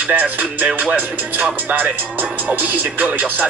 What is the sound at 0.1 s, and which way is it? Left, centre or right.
Speech, right.